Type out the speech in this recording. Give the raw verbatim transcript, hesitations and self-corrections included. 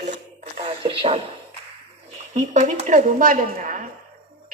ಅಂತ ಹಸಿರು ಶಾಲು. ಈ ಪವಿತ್ರ ರುಮಾಲನ್ನ.